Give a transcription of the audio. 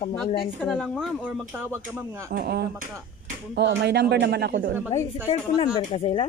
Mag-text ka na lang, ma'am, or magtawag ka, ma'am, nga. Oo. Hindi ka makapunta. Oo, may number naman ako doon. May telephone number kasi sila.